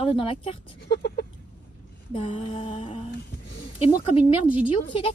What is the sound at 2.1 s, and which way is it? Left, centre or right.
Mantra, centre.